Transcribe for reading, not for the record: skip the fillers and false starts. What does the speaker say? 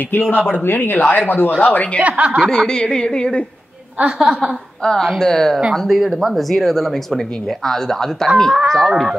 கிலோனா படத்துலயும் நீங்க லாயர் மதுவா தான் வரீங்க. எடு எடு எடு எடு எடு. அந்த அந்த இது எடுமா, அந்த சீரகத்தெல்லாம் மிக்ஸ் பண்ணிருக்கீங்களே, அதுதான், அது தண்ணி சாவடிப்ப.